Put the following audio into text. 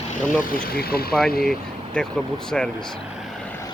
Тернопільської компанії «Технобудсервіс».